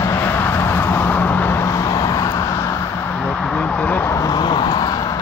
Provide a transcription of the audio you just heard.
Това е интересно много.